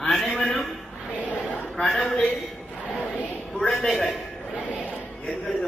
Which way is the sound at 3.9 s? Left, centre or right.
Centre.